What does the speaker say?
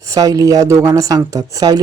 सायली या दोघांना सांगतात. सायली.